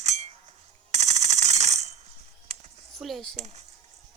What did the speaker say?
Full S.